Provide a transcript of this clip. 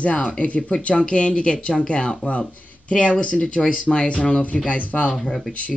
Out. If you put junk in, you get junk out. Well, today I listened to Joyce Myers. I don't know if you guys follow her, but she